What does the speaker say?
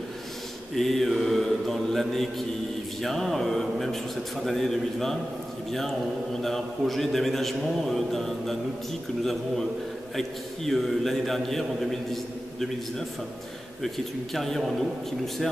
Et dans l'année qui vient, même sur cette fin d'année 2020, eh bien, on a un projet d'aménagement d'un outil que nous avons acquis l'année dernière, en 2019, qui est une carrière en eau qui nous sert.